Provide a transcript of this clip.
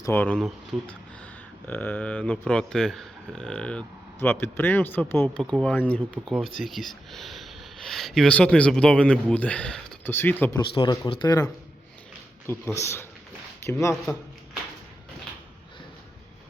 Сторону. Тут напроти два підприємства по упакуванні, упаковці якісь. І висотної забудови не буде. Тобто світла, простора квартира. Тут у нас кімната.